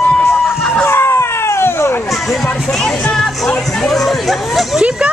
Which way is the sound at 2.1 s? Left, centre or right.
Centre.